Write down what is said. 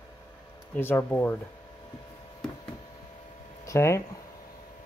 Is our board. Okay.